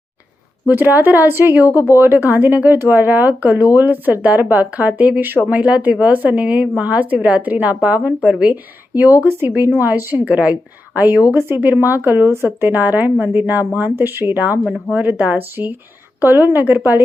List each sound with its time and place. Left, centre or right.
0.7 s speech: right
9.6 s speech: right
14.6 s speech: centre
14.9 s speech: right